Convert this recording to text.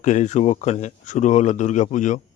এই শুভক্ষণে শুরু হলো দুর্গাপুজো।